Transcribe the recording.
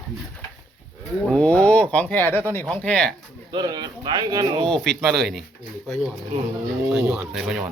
โอ้ของแท้เด้อตัวนี้ของแท้ ตัวนั้นหลายเงิน โอ้ฟิตมาเลยนี่ นี่ปลาหยอด โอ้ ปลาหยอด ใส่ปลาหยอด